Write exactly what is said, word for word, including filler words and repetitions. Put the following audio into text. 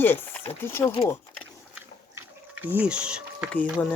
Єсть, а ти чого? Їж, поки його не.